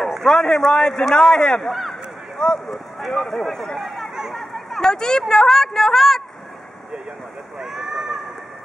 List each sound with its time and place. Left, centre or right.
0.2 s speech: centre
1.6 s a sound: centre
2.7 s speech: centre
4.1 s chatter: centre
4.4 s a sound: centre
4.8 s speech: centre
7.5 s speech: centre